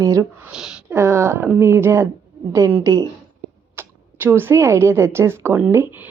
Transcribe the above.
మీరే అదేంటి చూసి ఐడియా తెచ్చేసుకోండి.